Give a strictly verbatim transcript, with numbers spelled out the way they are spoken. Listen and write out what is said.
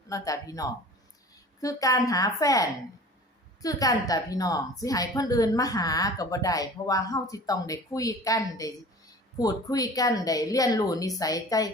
เนาะจ้ะพี่น้อง คือการหาแฟน คือกันจ้ะพี่น้องสิให้คนอื่นมาหาก็บ่ได้เพราะว่าเราสิต้องได้คุยกันได้ พูดคุยกันได้เรียนรู้นิสัยใจ